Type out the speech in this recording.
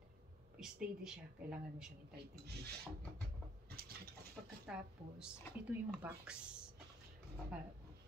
Steady siya. Kailangan mo siyang i-tighten dito. Pagkatapos, ito yung box.